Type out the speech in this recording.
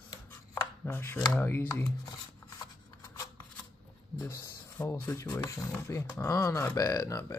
Not sure how easy this whole situation will be. Oh, not bad, not bad.